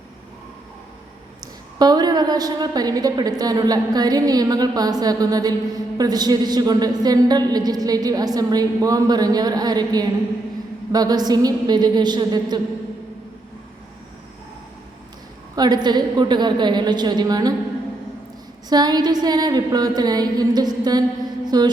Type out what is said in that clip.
പൗരാവകാശങ്ങൾ പരിമിതപ്പെടുത്താനുള്ള കരിനിയമങ്ങൾ പാസാക്കുന്നതിൽ പ്രതിഷേധിച്ചുകൊണ്ട് central legislative അസംബ്ലിയിൽ ബോംബെറിഞ്ഞവർ ആരൊക്കെയാണ്? ഭഗത് സിംഗും ബതുകേശ്വർ ദത്തും. അടുത്തത് കൂട്ടുകാർക്കായുള്ള ചോദ്യമാണ്. സായുധ സേനാ വിപ്ലവത്തിനായി ഹിന്ദുസ്ഥാൻ.